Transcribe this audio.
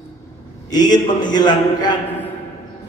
Ingin menghilangkan.